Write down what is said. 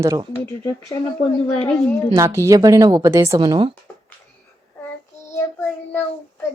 మీరు రక్షణ పొందువారై ఉందురు. నాకియ్యబడిన ఉపదేశమును.